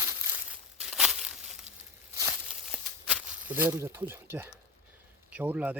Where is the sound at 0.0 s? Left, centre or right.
Centre.